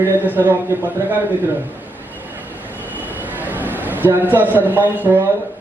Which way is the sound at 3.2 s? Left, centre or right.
Right.